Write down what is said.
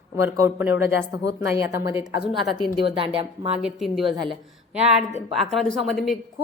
Workout पण एवढं जास्त होत नाही. आता मध्ये अजून आता 3 दिवस दांड्या मागे 3 दिवस झाल्या. या 8-11 दिवसामध्ये मी खूप.